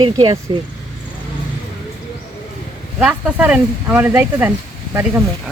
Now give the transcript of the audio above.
কি আছে? রাস্তা ছাড়েন, আমার যাইতে দেন, বাড়ি যাবো।